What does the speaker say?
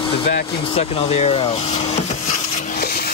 The vacuum's sucking all the air out.